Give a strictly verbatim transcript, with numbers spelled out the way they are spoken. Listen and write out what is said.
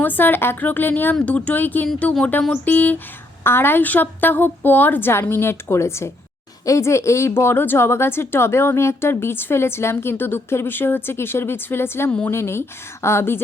আর অ্যাক্রোক্লেনিয়াম দুটোই কিন্তু মোটামুটি আড়াই সপ্তাহ পর জার্মিনেট করেছে। এই যে এই বড় জবা গাছের টবেও আমি একটা বীজ ফেলেছিলাম, কিন্তু দুঃখের বিষয় হচ্ছে কিসের বীজ ফেলেছিলাম মনে নেই। বীজ।